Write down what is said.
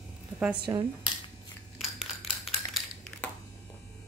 The first one.